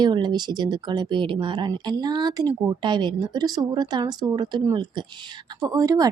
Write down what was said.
ഉള്ള വിഷജന്തുക്കളെ പേടി മാറാനും എല്ലാത്തിനും കൂട്ടായി വരുന്ന ഒരു സൂറത്താണ് സൂറത്തുൽ മുൽക്ക്. അപ്പോൾ ഒരു